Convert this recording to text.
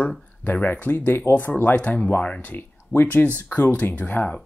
Directly, they offer lifetime warranty, which is cool thing to have.